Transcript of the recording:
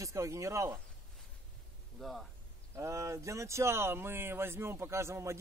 Генерала. Да. Для начала мы возьмем, покажем вам один.